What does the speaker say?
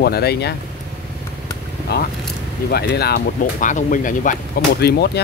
Nguồn ở đây nhé. Đó, như vậy đây là một bộ khóa thông minh là như vậy, có một remote nhé.